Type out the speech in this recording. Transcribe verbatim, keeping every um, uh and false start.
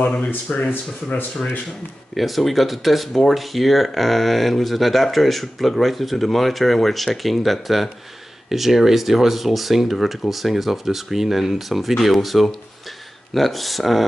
Lot of experience with the restoration. Yeah, so we got the test board here, and with an adapter it should plug right into the monitor, and we're checking that uh, it generates the horizontal sync, the vertical sync is off the screen, and some video. So that's uh,